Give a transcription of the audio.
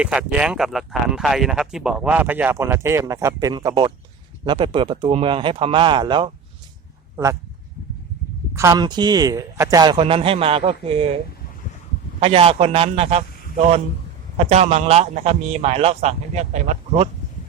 ขัดแย้งกับหลักฐานไทยนะครับ ที่บอกว่าพญาพลเทพนะครับ เป็นกบฏ แล้วไปเปิดประตูเมืองให้พม่าแล้ว หลัก คำที่อาจารย์คนนั้นให้มาก็คือ พญาคนนั้นนะครับ โดนพระเจ้ามังละนะครับ มีหมายรับสั่งให้เรียกไปวัดครุฑ